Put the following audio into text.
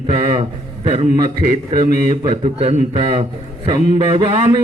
ధర్మక్షేత్రమే బతుకంతా సంభవామి.